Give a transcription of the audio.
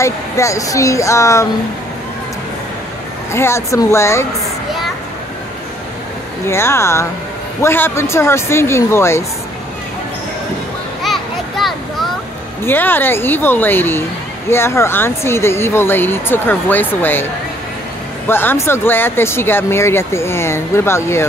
Like that she had some legs? Yeah. Yeah. What happened to her singing voice? It got gone. Yeah, that evil lady. Yeah, her auntie, the evil lady, took her voice away. But I'm so glad that she got married at the end. What about you?